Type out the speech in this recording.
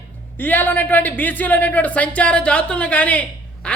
ఇవాళ ఉన్నటువంటి బీసీలో ఉన్నటువంటి సంచార జాతులను కానీ.